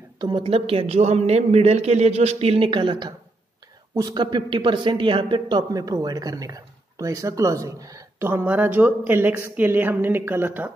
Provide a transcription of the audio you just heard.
तो मतलब क्या, जो हमने मिडल के लिए जो स्टील निकाला था उसका 50% यहाँ पे टॉप में प्रोवाइड करने का, तो ऐसा क्लॉज है। तो हमारा जो LX के लिए हमने निकाला था।